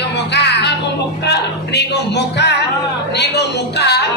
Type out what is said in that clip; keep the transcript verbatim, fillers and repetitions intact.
మొక్క. నాకు మొక్క. నీకు మొక్క, నీకు ముక్క.